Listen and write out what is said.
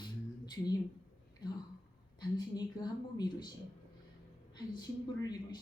주님, 당신이 그 한 몸 이루신, 한 신부를 이루신.